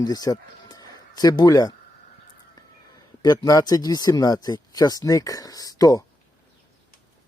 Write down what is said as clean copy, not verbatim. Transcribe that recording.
Цибуля 15-18, часник 100.